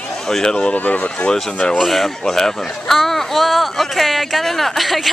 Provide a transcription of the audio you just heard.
Oh, you had a little bit of a collision there. What happened? Well, okay, I got in.